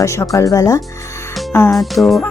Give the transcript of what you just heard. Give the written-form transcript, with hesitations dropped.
সকালবেলা। তো।